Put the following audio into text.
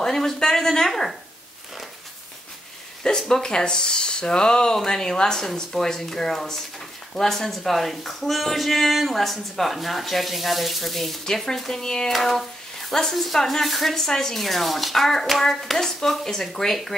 And it was better than ever. This book has so many lessons, boys and girls. Lessons about inclusion, lessons about not judging others for being different than you, lessons about not criticizing your own artwork. This book is a great, great